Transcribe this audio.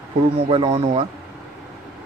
Full mobile on हुआ।